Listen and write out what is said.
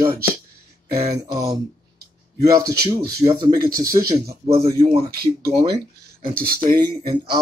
Judge. And you have to choose. You have to make a decision whether you want to keep going and to stay in.